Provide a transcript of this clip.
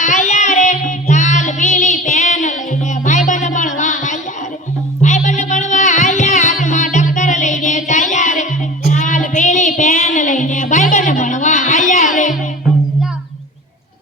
આયા રે, લાલ પીળી પેન લઈને ભાઈબંધ ભણવા આયા રે. ભાઈબંધ ભણવા આયા, હાથમાં દફતર લઈને ચાલ્યા રે. લાલ પીળી પેન લઈને ભાઈબંધ ભણવા આયા રે.